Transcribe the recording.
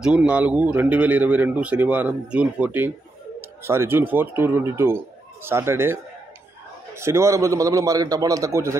June 4, 2022 శనివారం, June 4, 2022 Saturday. శనివారం రోజు మదనపల్లి మార్కెట్ టమాటాలు తక్కువ వచ్చాయి.